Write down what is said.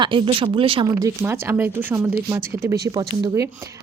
এগুলো সবগুলো সামুদ্রিক মাছ। আমরা একটু সামুদ্রিক মাছ খেতে বেশি পছন্দ করি।